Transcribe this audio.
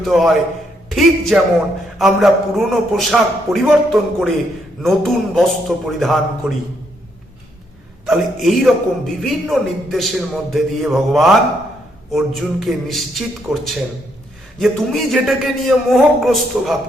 হয়, ঠিক যেমন আমরা পুরনো পোশাক পরিবর্তন করে নতুন বস্ত্র পরিধান করি। তাহলে এই রকম বিভিন্ন নির্দেশের মধ্যে দিয়ে ভগবান অর্জুনকে নিশ্চিত করছেন যে তুমি যেটাকে নিয়ে মোহগ্রস্ত ভাব।